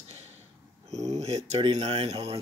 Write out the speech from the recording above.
who hit 39 home runs.